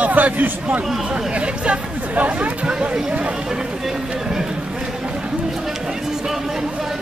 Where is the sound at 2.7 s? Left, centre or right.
Right.